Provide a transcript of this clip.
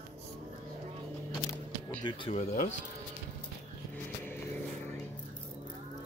We'll do two of those.